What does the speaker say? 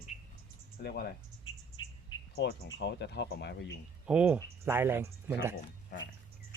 เขาเรียกว่าอะไร โทษของเขาจะเท่ากับไม้พยุง โอ้ร้ายแรงเหมือนกัน ครับผมใช่